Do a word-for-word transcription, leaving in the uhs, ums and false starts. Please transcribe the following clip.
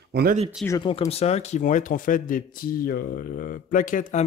On a des petits jetons comme ça qui vont être en fait des petits euh, plaquettes à